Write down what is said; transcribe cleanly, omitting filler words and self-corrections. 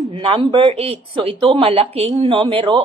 Number 8. So ito malaking numero.